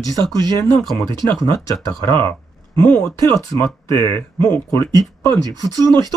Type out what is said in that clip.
自作自演なんかもできなくなっちゃったから、もう手が詰まって、もうこれ一般人、普通の人。